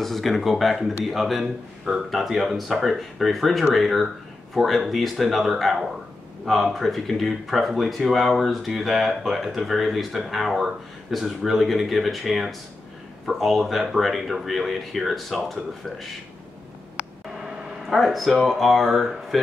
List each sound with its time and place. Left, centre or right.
0.0 s speech: centre
17.9 s speech: centre